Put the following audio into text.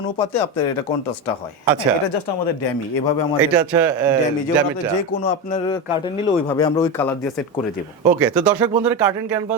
অনুপাতে আপনার এটা কন্ট্রাস্টটা হয়। আচ্ছা। এটা জাস্ট আমাদের ড্যামি, এভাবে আমাদের এটা আচ্ছা, ড্যামি, যেমন আপনি যে কোনো আপনার কার্টেন নিলে ওইভাবে আমরা ওই কালার দিয়ে সেট করে দেব। ওকে, তো দর্শক বন্ধুরা, কার্টেন ক্যানভাস।